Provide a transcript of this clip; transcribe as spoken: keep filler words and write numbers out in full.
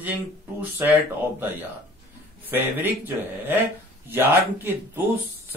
Two set of the yarn. Fabric जो है, yarn के दो।